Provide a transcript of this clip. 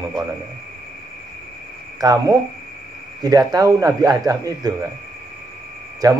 Kamu tidak tahu Nabi Adam itu kan.